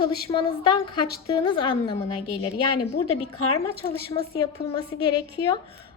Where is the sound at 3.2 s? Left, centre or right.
Left.